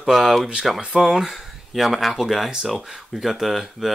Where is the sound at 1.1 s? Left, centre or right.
Centre.